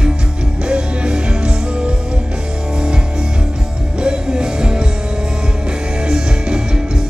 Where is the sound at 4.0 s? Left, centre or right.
Centre.